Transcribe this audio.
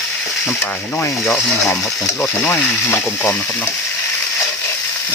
น้ำปลาให้น้อยเยาะให้มันหอมครับ ผงชูรสให้น้อยให้มันกลมกล่อมนะครับเนาะ